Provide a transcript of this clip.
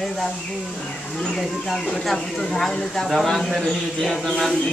आब मिल जाइ छै तऽ आब बेटा पुतोहु भए गेलै तऽ आब। दिमाग नहि रही जहिया दिमाग।